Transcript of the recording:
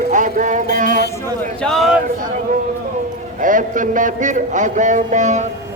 আগমন, এক নবীর আগমন।